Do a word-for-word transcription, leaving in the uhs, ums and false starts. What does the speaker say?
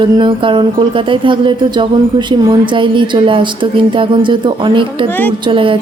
জন্য, কারণ কলকাতায় থাকলে তো যখন খুশি মন চাইলেই চলে আসতো, কিন্তু এখন যেহেতু অনেকটা দূর চলে গেছে।